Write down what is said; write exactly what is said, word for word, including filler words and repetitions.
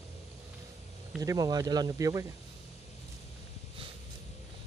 Jadi mau jalan lebih apa ya?